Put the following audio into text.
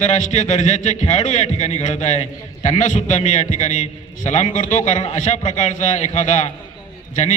आंतरराष्ट्रीय दर्जाचे खेळाडू या ठिकाणी घडत आहे, त्यांना सुद्धा मी या ठिकाणी सलाम करतो, कारण अशा प्रकारचा एखादा ज्यांनी.